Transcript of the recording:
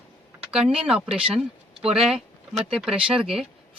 ಕಣ್ಣಿನ ಆಪರೇಷನ್, ಪೊರೆ ಮತ್ತು ಪ್ರೆಷರ್ಗೆ.